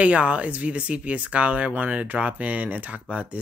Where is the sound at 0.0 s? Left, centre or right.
Right.